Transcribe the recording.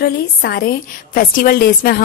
Generally सारे festival days में।